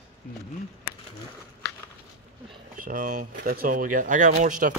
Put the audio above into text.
So that's all we got. I got more stuff.